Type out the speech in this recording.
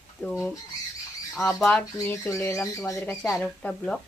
তো আবার নিয়ে চলে এলাম তোমাদের কাছে আরও একটা ব্লগ।